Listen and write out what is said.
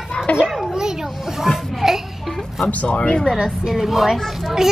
You're little. I'm sorry. You little silly boy.